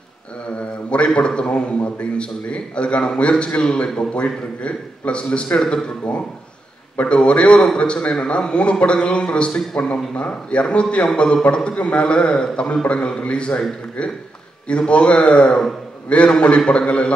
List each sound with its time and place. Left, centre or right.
0.6 s a man's voice: left
7.0 s a man's voice: left